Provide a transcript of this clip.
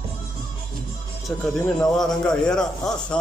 چہ قدیمی نوار انگا ایراں۔